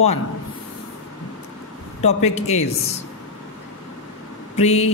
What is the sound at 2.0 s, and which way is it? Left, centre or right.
Speech, centre.